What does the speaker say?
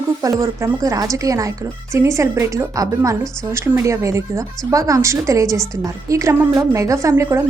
పలువురు ప్రముఖ రాజకీయ నాయకులు, సినీ సెలబ్రిటీలు, అభిమానులు సోషల్ మీడియా వేదికగా శుభాకాంక్షలు తెలియజేస్తున్నారు. ఈ క్రమంలో మెగా ఫ్యామిలీ కూడా